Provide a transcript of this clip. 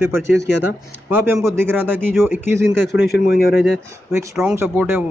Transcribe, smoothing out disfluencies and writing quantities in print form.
Purchase किया था। वहाँ पे हमको दिख रहा था कि जो 21 दिन का exponential moving average है वो एक स्ट्रॉन्ग सपोर्ट है।